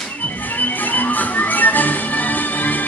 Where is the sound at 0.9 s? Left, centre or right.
Left.